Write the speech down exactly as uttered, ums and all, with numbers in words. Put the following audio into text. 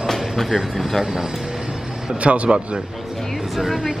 It's my favorite thing to talk about. Tell us about dessert. Dessert.